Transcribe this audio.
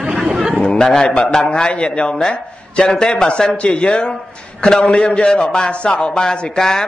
ហ្នឹងហើយ បើដឹងហើយញាតិញោមណា ចឹងទេ បើសិនជាយើងក្នុងនាមយើងឧបាសកឧបាសិកា។